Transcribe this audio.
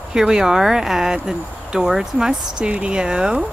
Here we are at the door to my studio.